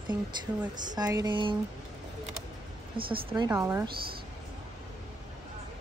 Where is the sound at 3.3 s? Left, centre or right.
Centre.